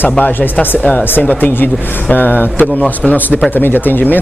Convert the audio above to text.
Sabá já está sendo atendido pelo nosso departamento de atendimento.